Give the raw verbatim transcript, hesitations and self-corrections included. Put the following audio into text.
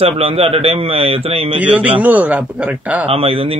ஆப்ல வந்து at a time எத்தனை இமேஜ் இது வந்து இன்னொரு ஆப் கரெக்டா? ஆமா, இது வந்து.